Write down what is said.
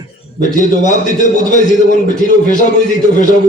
বেটিয়ে জবাব দিতে বুঝ পাইছে, যেমন বেটিরও পেশাব অই যাইতো, পেশাব।